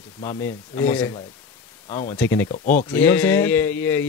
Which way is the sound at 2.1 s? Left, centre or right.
Centre.